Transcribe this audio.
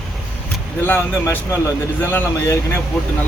இதெல்லாம் வந்து மஷ்மெல்லோ. இந்த டிசைன்லாம் நம்ம ஏற்கனவே போட்டு நல்லா.